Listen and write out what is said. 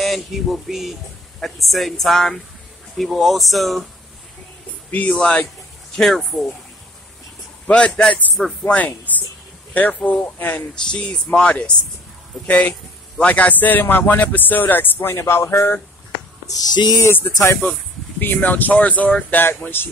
And he will be, at the same time, he will also be like careful. But that's for Flamez. Careful, and she's modest. Okay? Like I said in my one episode, I explained about her. She is the type of female Charizard that when she